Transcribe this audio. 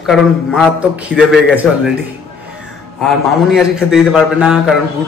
কারণ মারাত্মক খিদে পেয়ে গেছে অলরেডি। আর মামুনি আজকে খেতে দিতে পারবে না, কারণ।